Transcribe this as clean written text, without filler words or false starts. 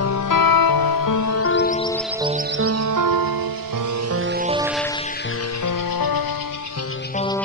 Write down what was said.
(no speech)